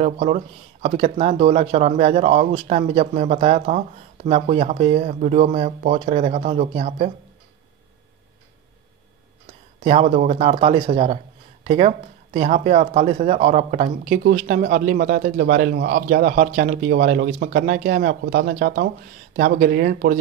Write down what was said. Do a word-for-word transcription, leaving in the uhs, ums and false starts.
Follower, अभी कितना है दो लाख चौरानवे हज़ार। और उस टाइम में जब मैं बताया था तो मैं आपको यहाँ पे वीडियो में पहुँच करके दिखाता हूँ, जो कि यहाँ पे तो यहाँ पर देखो कितना अड़तालीस हज़ार है, ठीक है। तो यहाँ पे अड़तालीस हज़ार और आपका टाइम, क्योंकि उस टाइम में अर्ली बताया था इसलिए वायरल हुआ। अब ज़्यादा हर चैनल पे ये वायरल होगा। इसमें करना क्या है मैं आपको बताना चाहता हूँ। तो यहाँ पर ग्रेडियंट।